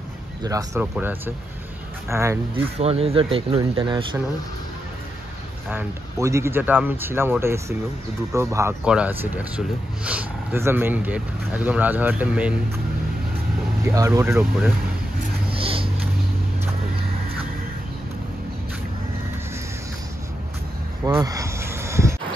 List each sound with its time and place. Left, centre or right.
0.4 s speech: centre
2.8 s speech: right
5.7 s speech: centre
13.8 s speech: centre
15.6 s vehicle: right
21.0 s a sound: centre